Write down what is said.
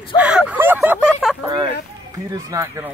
All right, Pete is not gonna.